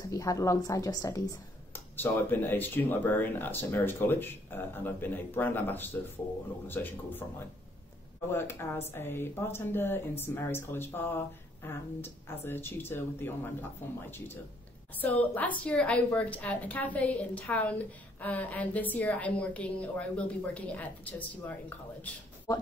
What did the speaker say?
Have you had alongside your studies? So I've been a student librarian at St Mary's College, and I've been a brand ambassador for an organisation called Frontline. I work as a bartender in St Mary's College Bar and as a tutor with the online platform MyTutor. So last year I worked at a cafe in town, and this year I'm working, or I will be working at the Toasty Bar in college. What